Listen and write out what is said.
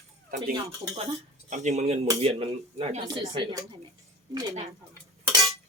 ตามจริง เป็นหยองผมก่อนนะ ตามจริงมันเงินหมุนเวียนมันน่าจะ สื่อ ให้ สียังให้แม่ นี่นะ